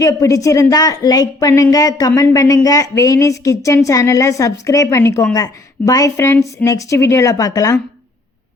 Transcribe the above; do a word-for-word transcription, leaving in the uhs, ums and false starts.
Video பிடிச்சிருந்தா like பண்ணுங்கள், comment பண்ணுங்கள். வேணிஸ் கிச்சன் சேனலை சப்ஸ்கிரைப் பண்ணிக்கோங்க. Bye friends, next வீடியோவில் பார்க்கலாம்.